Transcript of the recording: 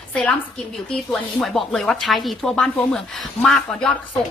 เซรั่มสกินบิวตี้ตัวนี้หมวยบอกเลยว่าใช้ดีทั่วบ้านทั่วเมืองมากกว่ายอดส่ง